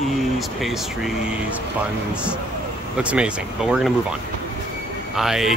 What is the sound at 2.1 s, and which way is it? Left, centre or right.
Speech, centre.